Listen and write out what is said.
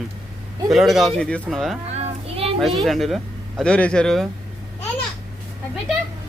పిల్లవాడు కావాల్సింది తీసుకున్నావా? మైసూర్ శాండల్ అదే వేసారు. అటు పెట్టు.